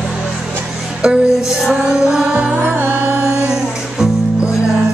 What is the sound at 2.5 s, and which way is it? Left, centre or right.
Music, right.